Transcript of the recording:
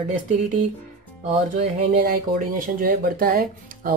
Dexterity और जो है hand and I coordination जो है बढ़ता है।